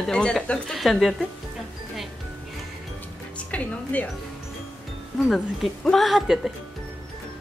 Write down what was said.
でもう一回ちゃんとやって。はい。しっかり飲んでよ。飲んだ時、まーってやって。